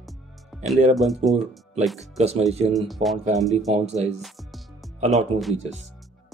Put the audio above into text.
And there are a bunch more like customization, font family, font size, a lot more features.